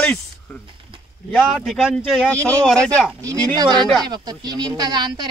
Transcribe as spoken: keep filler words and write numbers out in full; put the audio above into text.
चाळीस या ठिकाणच्या या सर्व व्हरायट्या, तिन्ही व्हरायट्या. फक्त तीन इंचाचं अंतर.